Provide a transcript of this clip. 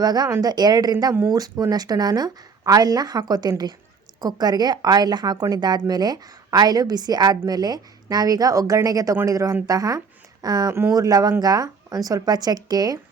ಇವಾಗ ಒಂದು 2ರಿಂದ 3 ಸ್ಪೂನಷ್ಟು ನಾನು ಆಯಿಲ್ನ ಹಾಕೋತೀನಿ ರೀ. ಕುಕ್ಕರ್ಗೆ ಆಯಿಲ್ ಹಾಕೊಂಡಿದ್ದಾದಮೇಲೆ, ಆಯಿಲು ಬಿಸಿ ಆದಮೇಲೆ ನಾವೀಗ ಒಗ್ಗರಣೆಗೆ ತೊಗೊಂಡಿರುವಂತಹ 3 ಲವಂಗ, ಒಂದು ಸ್ವಲ್ಪ ಚಕ್ಕೆ.